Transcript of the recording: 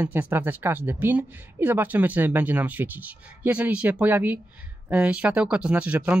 Sprawdzać każdy pin i zobaczymy, czy będzie nam świecić. Jeżeli się pojawi światełko, to znaczy, że prąd.